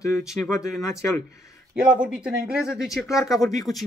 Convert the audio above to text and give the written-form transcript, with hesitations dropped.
cineva de nația lui. El a vorbit în engleză, deci e clar că a vorbit cu cineva.